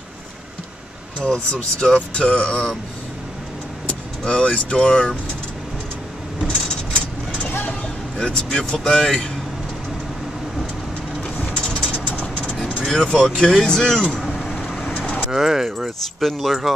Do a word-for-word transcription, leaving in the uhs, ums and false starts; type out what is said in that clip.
Hauling some stuff to um, Molly's dorm. And it's a beautiful day. In beautiful K Z O. Alright, we're at Spindler Hall.